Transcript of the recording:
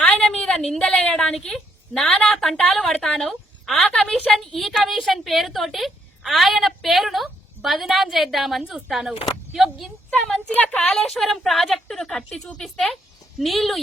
ఆయన మీద నిందలేయడానికి నానా తంటాలు పడతాను. ఆ కమిషన్ ఈ కమిషన్ పేరుతోటి ఆయన పేరును బదనాం చేద్దామని చూస్తాను. ఇంత మంచిగా కాళేశ్వరం ప్రాజెక్టును కట్టి చూపిస్తే నీళ్లు.